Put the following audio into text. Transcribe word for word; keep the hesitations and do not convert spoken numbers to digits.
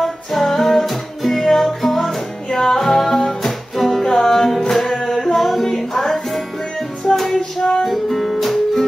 กเธอคนเดียวขอสัญญา เพราะการเวลาไม่อาจจะเปลี่ยนใจฉัน